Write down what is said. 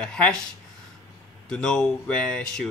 hash to know where should